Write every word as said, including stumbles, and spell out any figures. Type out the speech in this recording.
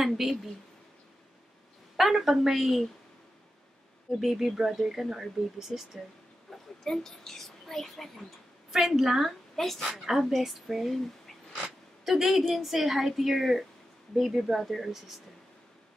Baby. Paano pag may, may baby brother ka na or baby sister? Then just my friend. Friend lang? Best friend. Ah, best friend. Today, you didn't say hi to your baby brother or sister.